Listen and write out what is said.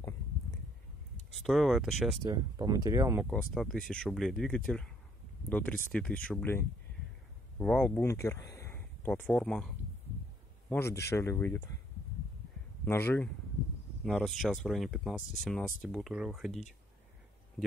Стоило это счастье по материалам около 100 тысяч рублей. Двигатель до 30 тысяч рублей. Вал, бункер, платформа. Может, дешевле выйдет. Ножи, наверное, сейчас в районе 15-17 будут уже выходить.